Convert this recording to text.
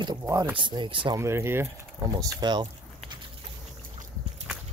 The water snake somewhere here. Almost fell.